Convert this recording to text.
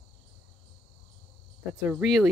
That's a really